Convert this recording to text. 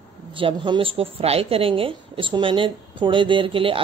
जब हम इसको फ्राई करेंगे, इसको मैंने थोड़े देर के लिए।